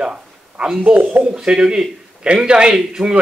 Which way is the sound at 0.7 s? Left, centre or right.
Right.